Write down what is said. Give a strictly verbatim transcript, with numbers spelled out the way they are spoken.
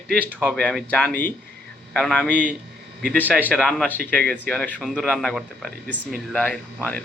Test হবে আমি জানি, কারণ আমি বিদেশে এসে রান্না শিখে গেছি, অনেক সুন্দর রান্না করতে পারি। বিসমিল্লাহির রহমানির।